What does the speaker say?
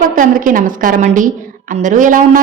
భక్తులందరికీ నమస్కారం అండి. అందరూ ఎలా ఉన్నారు?